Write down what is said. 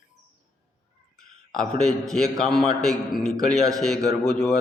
આપણે જે કામ માટે નીકળ્યા છે ગરબો જોવા.